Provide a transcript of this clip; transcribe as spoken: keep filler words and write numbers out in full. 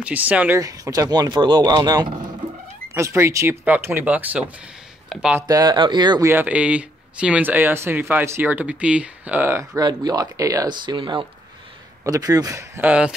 Sounder, which I've wanted for a little while now. It was pretty cheap, about twenty bucks, so I bought that out here. We have a Siemens A S seventy-five C R W P uh, red Wheelock A S ceiling mount, weatherproof uh,